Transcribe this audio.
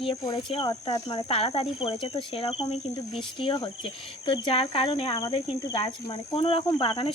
পড়েছে, অর্থাৎ মানে তাড়াতাড়ি পড়েছে, তো সেরকমই কিন্তু বৃষ্টিও হচ্ছে। তো যার কারণে আমাদের কিন্তু গাছ মানে কোনো রকম বাগানে।